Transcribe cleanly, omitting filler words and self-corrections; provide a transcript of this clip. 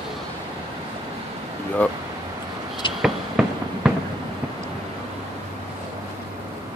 Yup.